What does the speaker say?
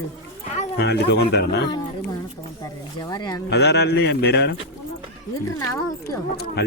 ಹಾಂ, ಅಲ್ಲಿ ತೊಗೊಂತಾರನ? ಮಾರಿ ಹಣ್ಣು ತಗೊಂತಾರೆ, ಜವಾರಿ ಹಣ್ಣು. ಅದಾರ ಅಲ್ಲಿ ಬೇರೆ ಯಾರು? ಇಲ್ರಿ, ನಾವ ಹೋಗ್ತೇವೆ. ಅಲ್ಲಿ.